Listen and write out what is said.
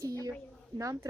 І нам.